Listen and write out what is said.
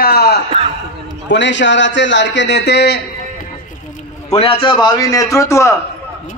पुणे शहराचे लाडके नेते, पुण्याचं भावी नेतृत्व.